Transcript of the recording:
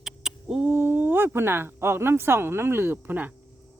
โอ้ยพุ่นน่ะ ออกน้ำส่องน้ำหลืบพุ่นน่ะ